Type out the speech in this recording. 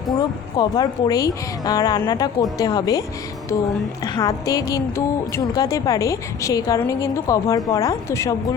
পুরো কভার পরেই রান্নাটা করতে হবে। তো হাতে কিন্তু চুলকাতে পারে, সেই কারণে কিন্তু কভার পরা। তো সবগুলো।